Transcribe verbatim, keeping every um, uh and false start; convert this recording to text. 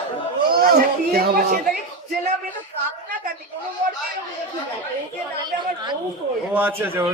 আচ্ছা, বিয়ের পর সেটাকে খুঁজে না পেয়ে তো কান্নাকাটি, কোনো বরকে এরকম দেখি না। বউকে না পেয়ে আমার বউ কই? ও আচ্ছা আচ্ছা।